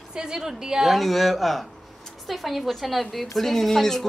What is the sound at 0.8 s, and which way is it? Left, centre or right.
A woman's voice, centre.